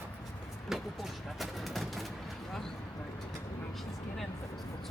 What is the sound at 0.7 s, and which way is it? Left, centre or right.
Speech, centre.